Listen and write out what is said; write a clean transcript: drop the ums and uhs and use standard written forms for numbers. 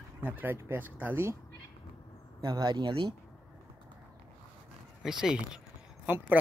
Minha praia de pesca tá ali. Minha varinha ali. É isso aí, gente. Vamos pro